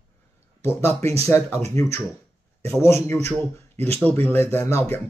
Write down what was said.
But that being said, I was neutral. If I wasn't neutral, you'd have still been laid there now getting